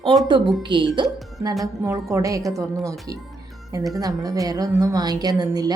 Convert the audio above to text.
Auto book ചെയ്തു. എന്താണ് മോൾ കുടയൊക്കെ തുറന്ന് നോക്കി. എന്നിട്ട് നമ്മൾ വേറെ ഒന്നും വാങ്ങിക്കാൻ നിന്നില്ല.